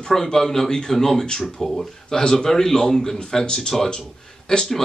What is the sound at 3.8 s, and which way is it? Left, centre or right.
Speech, left.